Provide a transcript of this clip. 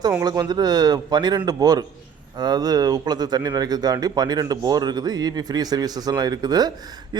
உங்களுக்கு வந்துட்டு 12 போர், அதாவது உப்பளத்துக்கு தண்ணி நிறைக்கிறதுக்காண்டி 12 போர் இருக்குது. EB free services எல்லாம் இருக்குது.